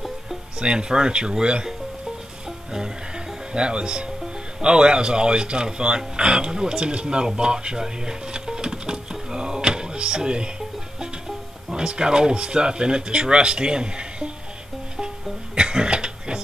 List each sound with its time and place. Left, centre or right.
0.6 s speech: right
2.7 s speech: centre
7.3 s music: right
11.7 s speech: right
15.5 s a sound: right